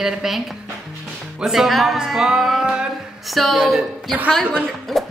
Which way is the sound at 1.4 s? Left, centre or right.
Centre.